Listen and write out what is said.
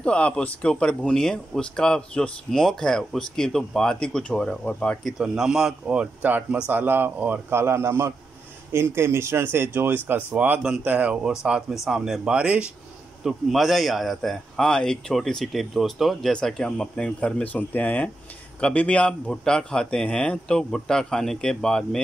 तो आप उसके ऊपर भूनिए, उसका जो स्मोक है उसकी तो बात ही कुछ और है। और बाकी तो नमक और चाट मसाला और काला नमक, इनके मिश्रण से जो इसका स्वाद बनता है और साथ में सामने बारिश, तो मज़ा ही आ जाता है। हाँ, एक छोटी सी टिप दोस्तों, जैसा कि हम अपने घर में सुनते आए हैं, कभी भी आप भुट्टा खाते हैं तो भुट्टा खाने के बाद में।